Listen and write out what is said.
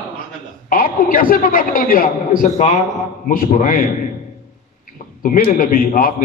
आपको कैसे पता चल गया कि सरकार मुस्कुराए हैं? तो मेरे नबी आपने।